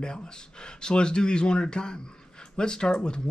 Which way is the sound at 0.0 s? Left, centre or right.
Centre.